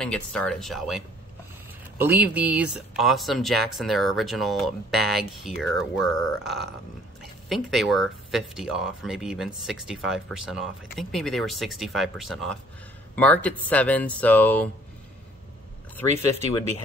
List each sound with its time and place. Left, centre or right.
0.0 s speech: centre